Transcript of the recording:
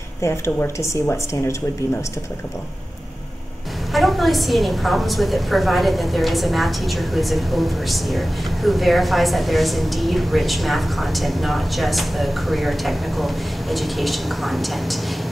They have to work to see what standards would be most applicable. I don't really see any problems with it, provided that there is a math teacher who is an overseer, who verifies that there is indeed rich math content, not just the career technical education content.